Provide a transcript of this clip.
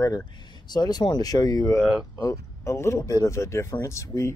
So I just wanted to show you a little bit of a difference. We